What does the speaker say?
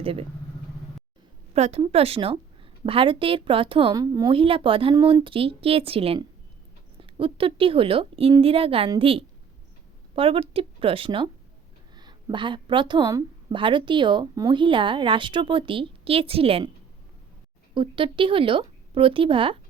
দেবে। প্রথম প্রশ্ন, ভারতের প্রথম মহিলা প্রধানমন্ত্রী কে ছিলেন? উত্তরটি হল ইন্দিরা গান্ধী। পরবর্তী প্রশ্ন, প্রথম ভারতীয় মহিলা রাষ্ট্রপতি কে ছিলেন? উত্তরটি হল প্রতিভা।